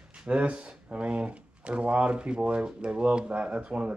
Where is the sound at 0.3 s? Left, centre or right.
Right.